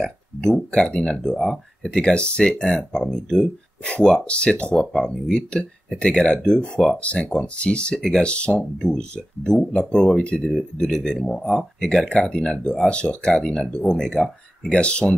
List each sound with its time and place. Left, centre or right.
0.0 s speech: centre
4.3 s speech: left
4.7 s speech: centre
7.0 s speech: left